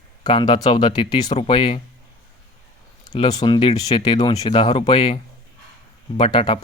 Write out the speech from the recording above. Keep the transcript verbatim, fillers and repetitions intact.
कांदा चौदा ते तीस रुपये, लसूण दीडशे ते दोनशे दहा रुपये, बटाटा.